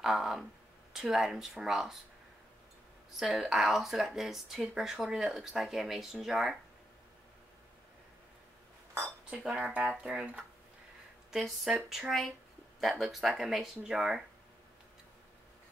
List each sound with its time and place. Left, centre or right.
0.0 s speech: centre
3.2 s speech: centre
8.9 s dishes: right
9.4 s speech: centre
11.3 s speech: centre